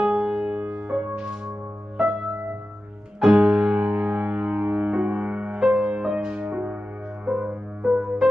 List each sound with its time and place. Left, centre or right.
0.0 s music: centre
3.2 s music: centre